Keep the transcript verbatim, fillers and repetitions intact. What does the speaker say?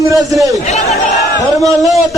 కాంగ్రెస్ ని తరమాలో.